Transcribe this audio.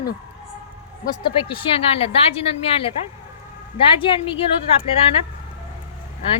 मस्तपैकी शेंगा आणल्या दाजीनं आणि मी आणल्यात हा. दाजी आणि मी गेलो होतो आपल्या रानात. आणि.